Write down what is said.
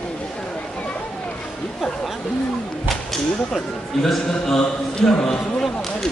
いいかな。東方檜山。